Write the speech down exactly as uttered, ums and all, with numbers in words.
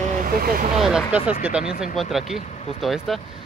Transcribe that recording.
Esta es una de las casas que también se encuentra aquí, justo esta.